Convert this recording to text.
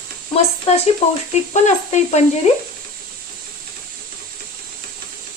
मस्त अशी पौष्टिक पण असते ही पंजेरी.